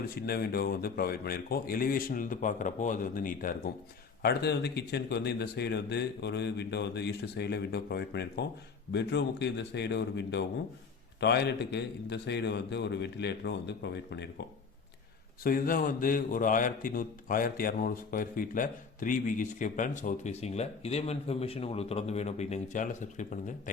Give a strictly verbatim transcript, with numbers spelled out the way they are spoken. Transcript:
ஒரு சின்ன விண்டோ வந்து ப்ரொவைட் பண்ணியிருக்கோம். எலிவேஷன்லேருந்து பார்க்குறப்போ அது வந்து நீட்டாக இருக்கும். அடுத்தது வந்து கிச்சனுக்கு வந்து இந்த சைடு வந்து ஒரு விண்டோ வந்து ஈஸ்ட் சைடில் விண்டோ ப்ரொவைட் பண்ணியிருக்கோம். பெட்ரூமுக்கு இந்த சைடு ஒரு விண்டோவும், டாய்லெட்டுக்கு இந்த சைடு வந்து ஒரு வென்டிலேட்டரும் வந்து ப்ரொவைட் பண்ணியிருக்கோம். ஸோ இதுதான் வந்து ஒரு ஆயிரத்தி நூ ஆயிரத்தி இரநூறு ஸ்கொயர் ஃபீட்டில் three BHK plan south ஃபேஸிங்கில். இதே மாதிரி இன்ஃபர்மேஷன் உங்களுக்கு தொடர்ந்து வேணும் அப்படின்னு எங்கள் சேனலை சப்ஸ்கிரைப் பண்ணுங்கள்.